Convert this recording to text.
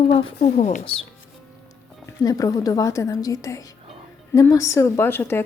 Уголос. Не прогодувати нам дітей. Нема сил бачити, як.